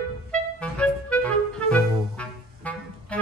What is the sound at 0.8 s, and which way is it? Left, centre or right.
Music, centre.